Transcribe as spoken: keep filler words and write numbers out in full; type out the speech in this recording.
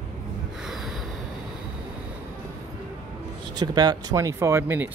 It took about twenty-five minutes.